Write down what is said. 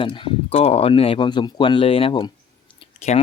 ก็เหนื่อยพอสมควรเลยนะผม แข็ง